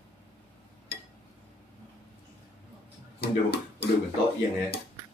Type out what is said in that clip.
มันดูเหมือนโต๊ะเอียงเลย